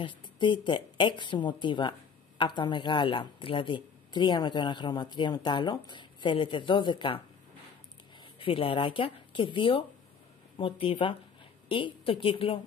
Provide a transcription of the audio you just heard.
Χρειαστείτε 6 μοτίβα από τα μεγάλα, δηλαδή 3 με το ένα χρώμα, 3 με το άλλο. Θέλετε 12 φυλλαράκια και 2 μοτίβα ή το κύκλο.